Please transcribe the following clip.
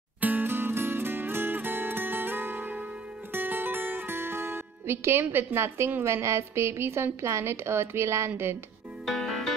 We came with nothing when as babies on planet Earth we landed.